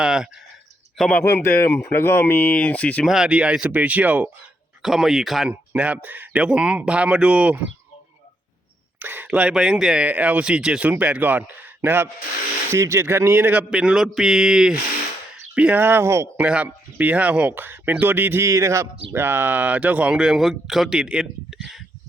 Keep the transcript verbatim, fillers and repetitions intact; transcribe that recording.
เข้ามาเพิ่มเติม แล้วก็มี สี่สิบห้า ดี ไอ Special เข้ามาอีกคันนะครับ เดี๋ยวผมพามาดู ไล่ไปตั้งแต่ แอล สี่เจ็ดศูนย์แปด ก่อนนะครับ สี่สิบเจ็ด คันนี้นะครับเป็นรถปี ปี ห้าหก นะครับ ปี ห้าหก เป็นตัว ดี ที นะครับอ่าเจ้าของเดิมเขาเขาติด S